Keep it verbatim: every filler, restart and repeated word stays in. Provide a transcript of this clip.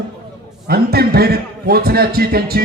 अंतिम फेरीत पोहोचण्याची त्यांची.